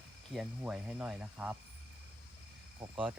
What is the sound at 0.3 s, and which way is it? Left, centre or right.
Speech, centre.